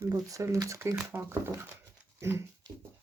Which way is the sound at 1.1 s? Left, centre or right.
Right.